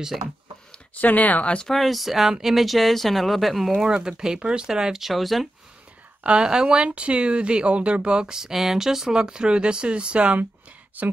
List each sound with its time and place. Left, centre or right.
0.9 s speech: left
1.4 s speech: left
1.7 s speech: centre
3.7 s speech: centre
6.2 s speech: centre
11.0 s speech: right